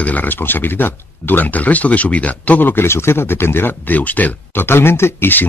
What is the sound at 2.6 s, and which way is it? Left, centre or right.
Speech, left.